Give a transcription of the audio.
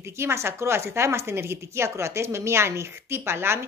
Μας ακρόαση θα είμαστε ενεργητικοί ακροατές με μια ανοιχτή παλάμη.